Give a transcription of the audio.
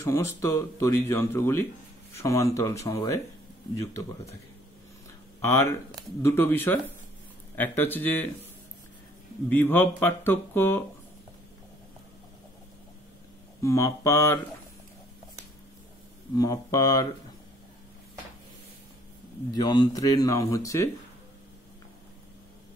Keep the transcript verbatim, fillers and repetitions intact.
সমস্ত তড়িৎ যন্ত্রগুলি সমান্তরাল সমবায়ে যুক্ত করা থাকে। আর দুটো বিষয়, একটা হচ্ছে যে বিভব পার্থক্য মাপার মাপার যন্ত্রের নাম হচ্ছে।